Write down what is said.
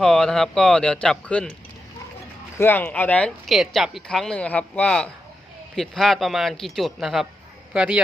พอนะครับ ก็เดี๋ยวจับขึ้น เครื่องเอา dial gauge จับอีกครั้งหนึ่งครับ ว่า ผิดพลาดประมาณกี่จุดนะครับ เพื่อที่จะ